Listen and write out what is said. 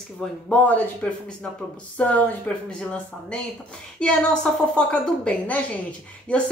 Que vão embora, de perfumes na promoção, de perfumes de lançamento. E é a nossa fofoca do bem, né, gente? E eu